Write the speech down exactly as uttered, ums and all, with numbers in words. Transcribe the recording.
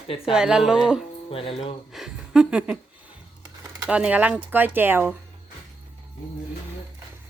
สวยละโล สวยละโล ตอนนี้กำลังก้อยแจว